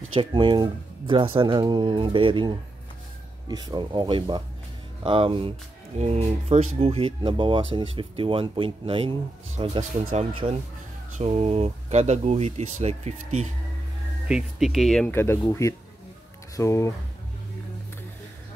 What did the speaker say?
I-check mo yung grasa ng bearing if okay ba. Yung first guhit na bawasan is 51.9 sa gas consumption. So kada guhit is like 50 km kada guhit. So